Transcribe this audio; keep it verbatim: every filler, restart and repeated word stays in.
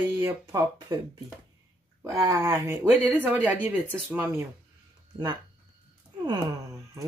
Yɛ papa bi. Waa, hwɛ. Wei deɛ, de sɛ wode adeɛ bɛte so ma me o. Na hmm.